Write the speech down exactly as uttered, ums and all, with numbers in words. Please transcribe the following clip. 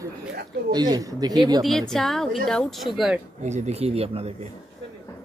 এই যে দেখিয়ে দিই লেবু দিয়ে আপনাদেরকে, চা উইদাউট সুগার। এই যে দেখিয়ে দিই আপনাদেরকে।